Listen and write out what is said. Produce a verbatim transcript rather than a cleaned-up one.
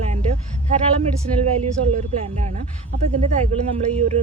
Plant ധാരാളം medicinal values ഉള്ള ഒരു പ്ലാന്റ് ആണ്. അപ്പോൾ ഇതിന്റെ തൈകൾ നമ്മൾ ഈ ഒരു